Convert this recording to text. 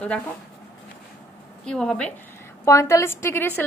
তো দেখো কি হবে, 45 ডিগ্রি।